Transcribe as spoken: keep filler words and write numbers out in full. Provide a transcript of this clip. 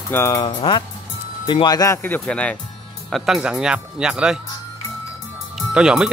uh, hát. Thì ngoài ra cái điều khiển này uh, tăng giảm nhạc nhạc ở đây, to nhỏ mic.